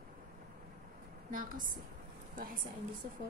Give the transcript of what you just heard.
ناقص C، راح يصير عندي 0.